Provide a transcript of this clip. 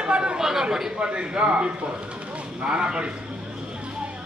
Nana Paris.